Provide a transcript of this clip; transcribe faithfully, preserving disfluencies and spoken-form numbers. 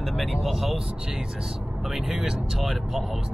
The many potholes, Jesus. I mean, who isn't tired of potholes?